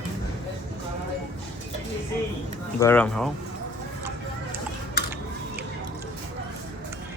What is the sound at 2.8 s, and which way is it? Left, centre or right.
Speech, centre.